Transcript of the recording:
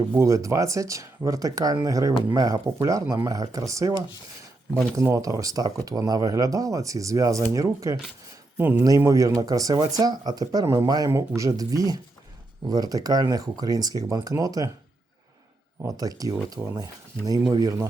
Були 20 вертикальних гривень, мега популярна, мега красива банкнота. Ось так от вона виглядала, ці зв'язані руки. Ну, неймовірно красива ця. А тепер ми маємо вже дві вертикальних українських банкноти. Отакі от вони, неймовірно.